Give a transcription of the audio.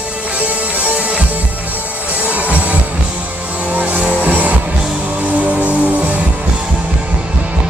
(no speech)